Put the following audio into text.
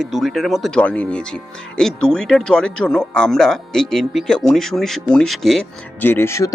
2 লিটারের মতো জল নিয়ে নিয়েছি। এই 2 লিটার জলের জন্য আমরা এই এনপিকে 19-19-19কে যে রেশিওতে